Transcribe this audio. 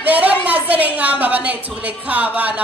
Leero naze ne ŋŋamba banaye tuleke abaana.